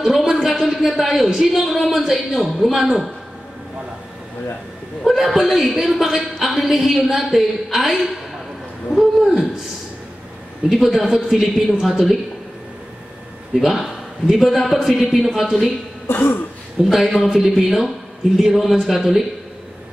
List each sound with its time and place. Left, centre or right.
0.2 s a man's voice: centre
5.0 s a man's voice: centre
10.7 s a man's voice: centre
13.6 s a man's voice: centre
16.1 s speech: left
16.9 s a man's voice: centre